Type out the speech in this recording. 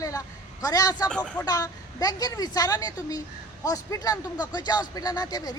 खरें आसा फटा बँकेन विचारा न्ही तुमी. हॉस्पिटलान तुमकां खंयच्या हॉस्पिटलान आहा तें.